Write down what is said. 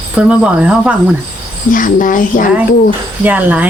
เพิ่นมาบอกให้เฮาฟังมื้อน่ะ ย่านได้ย่านปู ย่านหลาย